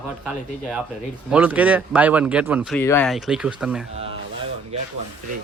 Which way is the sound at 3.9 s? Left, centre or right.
Centre.